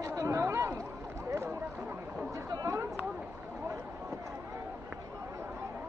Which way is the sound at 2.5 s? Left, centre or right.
Right.